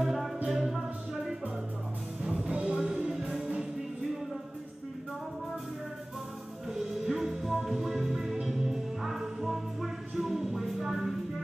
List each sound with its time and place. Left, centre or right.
0.0 s music: centre
2.2 s music: centre
6.7 s music: centre